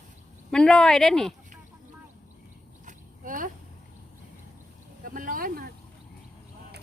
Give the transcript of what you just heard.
มันลอยได้นี่ เออ ก็มันลอยมา